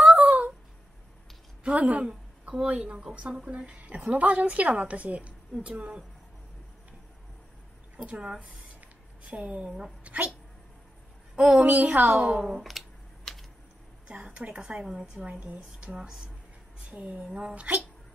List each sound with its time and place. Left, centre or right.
0.0 s a sound: right
1.6 s a woman's voice: right
2.0 s a woman's voice: centre
8.0 s a woman's voice: centre
11.6 s a woman's voice: right
12.2 s speech: centre
12.6 s a sound: centre
14.2 s a woman's voice: right
16.8 s a woman's voice: right